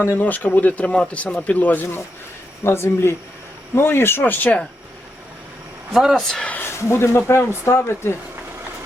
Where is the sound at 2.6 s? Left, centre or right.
Left.